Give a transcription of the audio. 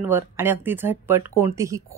आणि अगदी झटपट कोणतीही.